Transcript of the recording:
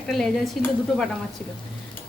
একটা লেজা ছিল, দুটো বাটা মাছ ছিল।